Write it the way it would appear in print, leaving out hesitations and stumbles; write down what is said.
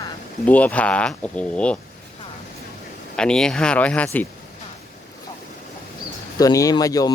บัวผา โอ้โห อันนี้550ตัวนี้มะยม